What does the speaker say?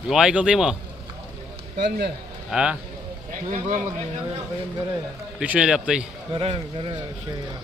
Cuma yıkıldı mı? Ben mi? Ha? Ben bulamadım ya. Benim vere ya. Üçün öyle yaptı. Vere şey ya.